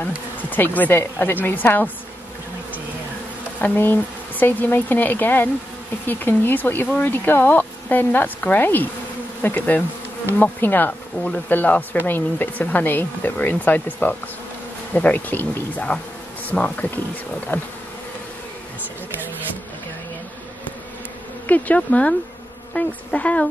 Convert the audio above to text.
To take with it as it moves house. Good idea. I mean, save you making it again. If you can use what you've already got, then that's great. Look at them, mopping up all of the last remaining bits of honey that were inside this box. They're very clean, bees are. Smart cookies, well done. That's it, they're going in, they're going in. Good job, Mum. Thanks for the help.